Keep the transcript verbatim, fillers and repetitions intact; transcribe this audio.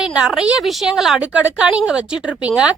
நிறைய விஷயங்கள் அடுக்கடுக்கா நீங்க வச்சிட்டு இருப்பீங்க.